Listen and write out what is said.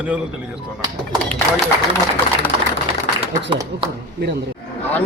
ధన్యవాదాలు తెలియజేస్తున్నాను. అలాగే ఒకసారి మీరందరూ.